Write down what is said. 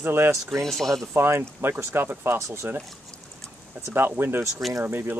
The last screen. This will have the fine microscopic fossils in it. That's about window screen or maybe a